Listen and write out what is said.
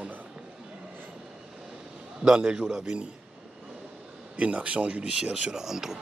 Dans les jours à venir, une action judiciaire sera entreprise.